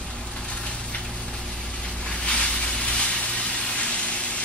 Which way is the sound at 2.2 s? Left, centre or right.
Left.